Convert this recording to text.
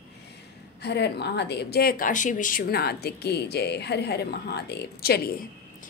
हर हर महादेव, जय काशी विश्वनाथ की जय, हर हर महादेव। चलिए।